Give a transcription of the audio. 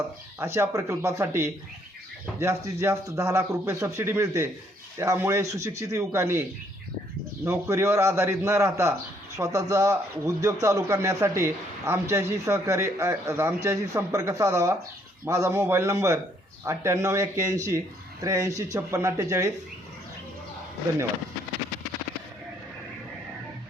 अशा प्रकल्पासाठी जास्तीत जास्त 10 लाख रुपये सबसिडी मिळते. त्यामुळे सुशिक्षित युवकांनी नोकरीवर आधारित न राहता स्वतःचा उद्योग चालू करण्यासाठी आमच्याशी संपर्क साधावा. माझा मोबाईल नंबर 9881835648. धन्यवाद.